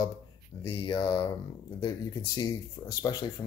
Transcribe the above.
You can see, especially from